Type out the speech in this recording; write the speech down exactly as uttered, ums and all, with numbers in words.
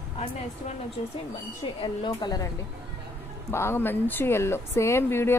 And next one వచ్చేసి మంచి yellow colour అండి, బాగా మంచి yellow. Same video.